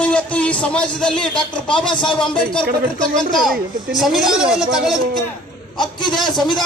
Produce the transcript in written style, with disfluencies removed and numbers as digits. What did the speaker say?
ಇವತ್ತು ಈ ಸಮಾಜದಲ್ಲಿ ಡಾಕ್ಟರ್ ಬಾಬಾ ಸಾಹೇಬ್ ಅಂಬೇಡ್ಕರ್ ಕೊಟ್ಟಿರ್ತಕ್ಕಂಥ ಸಂವಿಧಾನವನ್ನು ತಗೊಳ್ಳೋದಕ್ಕೆ ಹಕ್ಕಿದೆ. ಸಂವಿಧಾನ.